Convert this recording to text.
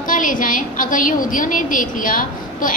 ले जाएं, अगर यहूदियों ने देख लिया तो।